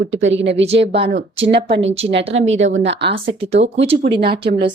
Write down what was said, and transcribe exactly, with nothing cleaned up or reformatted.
పుట్టి పెరిగిన విజయభాను చిన్నప్పటి నుంచి నటన మీద ఉన్న ఆసక్తితో కూచిపూడి నాట్యంలో.